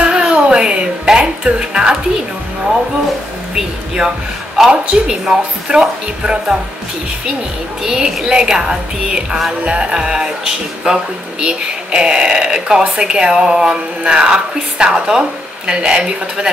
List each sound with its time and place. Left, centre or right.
0.0 s music: centre
3.5 s speech: centre
7.8 s speech: centre